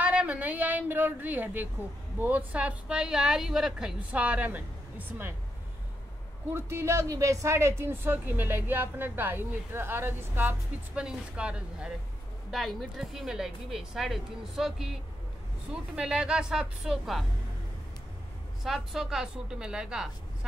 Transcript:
सारे में नई एम्ब्रॉयडरी है, देखो बहुत साफ सफाई, आरी वर्क है सारे में। इसमें कुर्ती लोगी बे 350 की मिलेगी आपने, 2.5 मीटर अर्ज इसका 55 इंच का अर्ज है, 2.5 मीटर की मिलेगी बे 350 की। सूट मिलेगा 700 का, 700 का सूट मिलेगा।